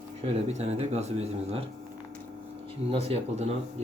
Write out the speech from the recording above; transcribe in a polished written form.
Şöyle bir tane de gaz sübesimiz var. Şimdi nasıl yapıldığına.